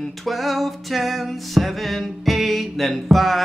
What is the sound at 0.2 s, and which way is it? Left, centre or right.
Music, centre.